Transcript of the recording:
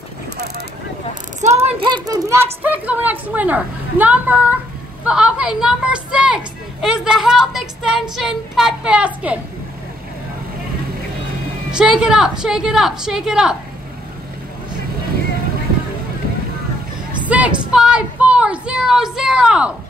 Someone pick the next winner. Number 6 is the Health Extension Pet Basket. Shake it up, shake it up, shake it up. 65400.